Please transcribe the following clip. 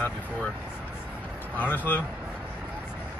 Had before. Honestly,